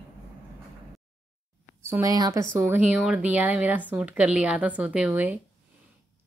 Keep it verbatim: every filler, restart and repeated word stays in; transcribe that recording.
सो मैं यहाँ पे सो गई हूँ और दिया ने मेरा सूट कर लिया था सोते हुए।